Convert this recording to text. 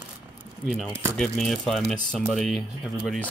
You know, forgive me if I miss somebody. Everybody's